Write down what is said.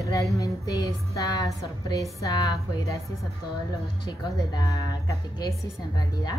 Realmente esta sorpresa fue gracias a todos los chicos de la catequesis en realidad.